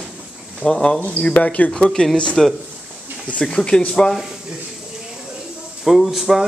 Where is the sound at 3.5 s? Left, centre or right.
Centre.